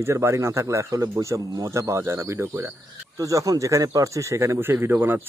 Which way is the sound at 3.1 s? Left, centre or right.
Right.